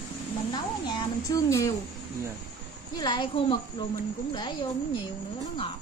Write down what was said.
Mình nấu ở nhà mình xương nhiều. Với lại khô mực rồi mình cũng để vô cũng nhiều nữa, nó ngọt.